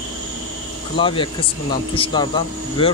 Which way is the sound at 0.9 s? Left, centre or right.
Centre.